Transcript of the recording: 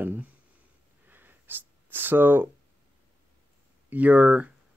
So your